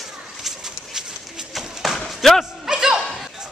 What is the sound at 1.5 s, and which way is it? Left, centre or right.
Run, centre.